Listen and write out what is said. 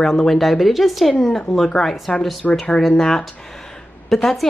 Around the window, but it just didn't look right, so I'm just returning that. But that's it.